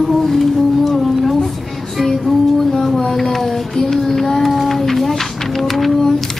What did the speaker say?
هم المفسدون ولكن لا يشعرون.